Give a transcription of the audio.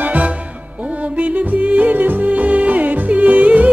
O bilbil.